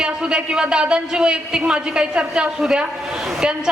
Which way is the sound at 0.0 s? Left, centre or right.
Centre.